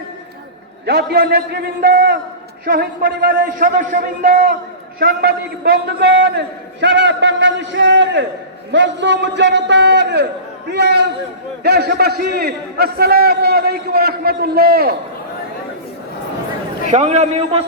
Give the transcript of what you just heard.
জাতীয় নেতৃবৃন্দ, শহীদ পরিবারের সদস্যবৃন্দ, সাংবাদিক বন্ধুগণ, সারা বাংলাদেশের মজলুম জনতার প্রিয় দেশবাসী, আসসালামু আলাইকুম রহমতুল্লাহ। সংগ্রামী।